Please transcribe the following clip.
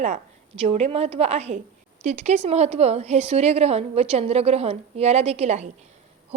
जेवढे महत्त्व आहे तितकेच महत्त्व हे सूर्यग्रहण व चंद्रग्रहण याला देखील आहे.